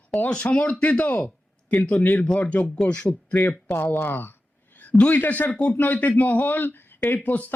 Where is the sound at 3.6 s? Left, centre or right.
Left.